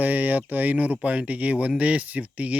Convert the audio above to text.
500 ಪಾಯಿಂಟಿಗೆ ಒಂದೇ ಶಿಫ್ಟಿಗೆ.